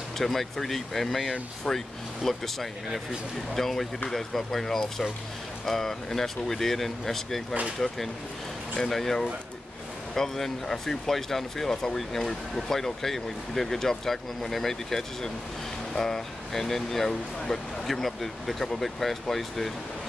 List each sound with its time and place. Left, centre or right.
0.2 s speech: centre
1.6 s speech: centre
2.2 s speech: centre